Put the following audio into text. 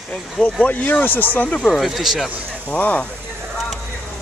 And what year is this Thunderbird? 57. Wow.